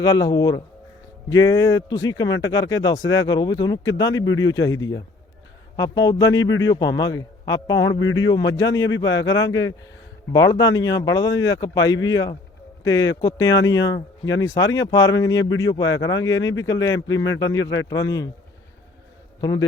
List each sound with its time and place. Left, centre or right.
0.0 s speech: centre
19.4 s a man's voice: centre